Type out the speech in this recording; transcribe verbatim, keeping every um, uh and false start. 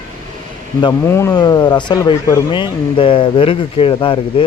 இந்த மூணு ரசல் வைப்பருமே இந்த வெறுகு கீழே தான் இருக்குது.